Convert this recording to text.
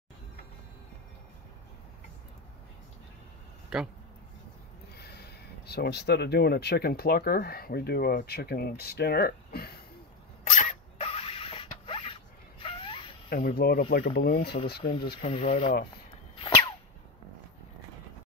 Go. So instead of doing a chicken plucker, we do a chicken skinner. And we blow it up like a balloon so the skin just comes right off.